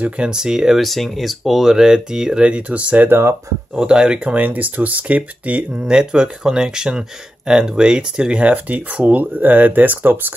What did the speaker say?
You can see everything is already ready to set up. What I recommend is to skip the network connection and wait till we have the full desktop.